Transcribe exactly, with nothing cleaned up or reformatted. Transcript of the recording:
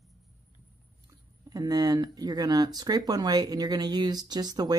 And then you're gonna scrape one way and you're gonna use just the way.